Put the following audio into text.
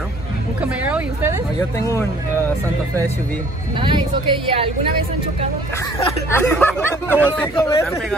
Un Camaro, ¿y ustedes? No, yo tengo un Santa Fe SUV. Nice, ok, ¿y alguna vez han chocado? Como 5 veces.